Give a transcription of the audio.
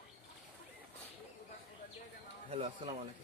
Hello, আসসালামু আলাইকুম।